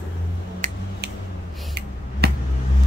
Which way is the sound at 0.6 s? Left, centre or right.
Right.